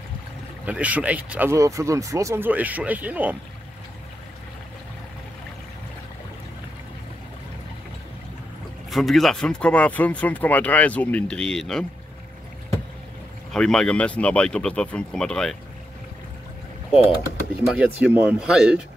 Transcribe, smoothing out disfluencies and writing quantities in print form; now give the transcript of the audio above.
Das ist schon echt, also für so einen Fluss und so, ist schon echt enorm. Wie gesagt, 5,5, 5,3 so um den Dreh, ne? Habe ich mal gemessen, aber ich glaube, das war 5,3. Oh, ich mache jetzt hier mal einen Halt.